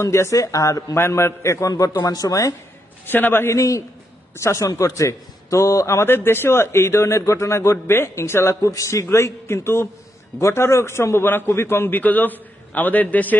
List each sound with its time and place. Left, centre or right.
0.0 s speech: left
0.9 s a man's voice: left
3.1 s a man's voice: left